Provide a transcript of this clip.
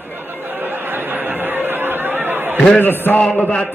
Here's a song about